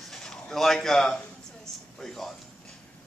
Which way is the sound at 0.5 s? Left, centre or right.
Centre.